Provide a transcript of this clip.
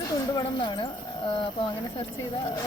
തുണ്ടുപടം എന്നാണ്. അപ്പോൾ അങ്ങനെ സെർച്ച് ചെയ്താൽ.